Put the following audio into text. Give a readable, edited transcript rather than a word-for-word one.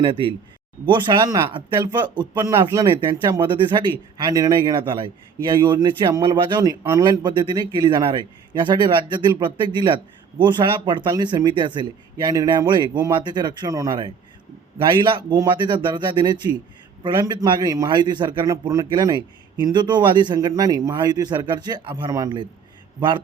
देण्यात येईल. गोशाळांना अत्यल्प उत्पन्न असल्याने त्यांच्या मदतीसाठी हा निर्णय घेण्यात आला आहे. या योजनेची अंमलबजावणी ऑनलाईन पद्धतीने केली जाणार आहे. यासाठी राज्यातील प्रत्येक जिल्ह्यात गोशाळा पडताळणी समिती असेल. या निर्णयामुळे गोमातेचे रक्षण होणार आहे. गायीला गोमातेचा दर्जा देण्याची प्रलंबित मागणी महायुती सरकारनं पूर्ण केल्याने हिंदुत्ववादी संघटनांनी महायुती सरकारचे आभार मानलेत. भारत.